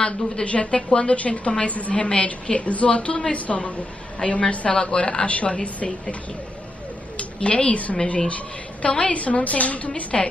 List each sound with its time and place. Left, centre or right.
0.0 s a woman's voice: left
7.2 s a woman's voice: left